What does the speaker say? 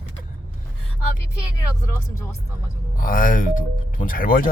아, PPL이라도 들어갔으면 좋았어가지고. 아유, 돈 잘 벌자.